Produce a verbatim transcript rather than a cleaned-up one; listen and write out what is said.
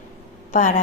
Para.